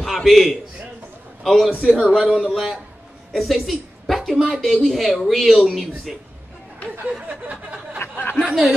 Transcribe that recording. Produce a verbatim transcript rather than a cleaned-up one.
Hop is. I want to sit her right on the lap and say, see, back in my day, we had real music. Not none of